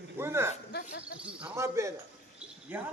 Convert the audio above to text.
உண்மை. அம்மா பேரு.